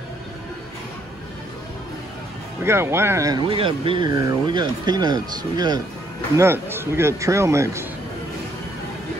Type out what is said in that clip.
We got wine, we got beer, we got peanuts, we got nuts, we got trail mix.